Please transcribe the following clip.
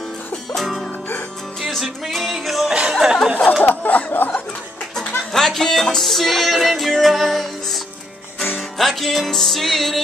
Is it me you're looking for? I can see it in your eyes. I can see it.